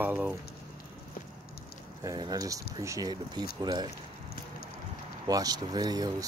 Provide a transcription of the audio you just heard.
Follow. And I just appreciate the people that watch the videos.